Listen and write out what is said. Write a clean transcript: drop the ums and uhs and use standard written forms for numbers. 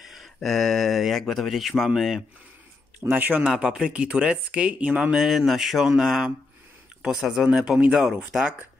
Jakby to powiedzieć, mamy nasiona papryki tureckiej i mamy nasiona posadzone pomidorów, tak?